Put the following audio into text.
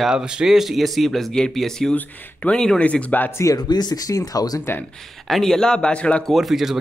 Have Shreshth ESE plus GATE PSUs 2026 batch C at ₹16,010. And ಎಲ್ಲ ಬ್ಯಾಚ್ಗಳ core features.